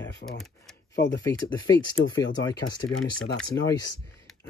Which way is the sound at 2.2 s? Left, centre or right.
Left.